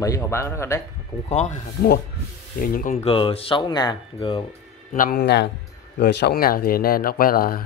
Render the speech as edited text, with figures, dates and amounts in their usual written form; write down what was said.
Mỹ họ bán rất là đắt, cũng khó mua. Như những con G6000, G5000, G6000 thì nên nó phải là.